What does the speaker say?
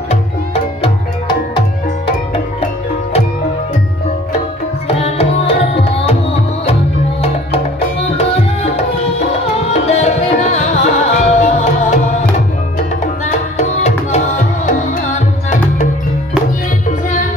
Janur.